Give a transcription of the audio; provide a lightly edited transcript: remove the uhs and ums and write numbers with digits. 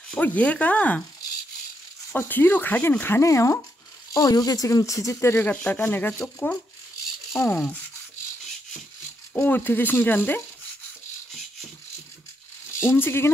얘가 뒤로 가기는 가네요. 요게 지금 지지대를 갖다가 내가 조금 오, 되게 신기한데? 움직이긴.